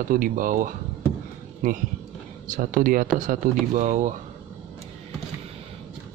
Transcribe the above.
Satu di bawah. Nih, satu di atas, satu di bawah.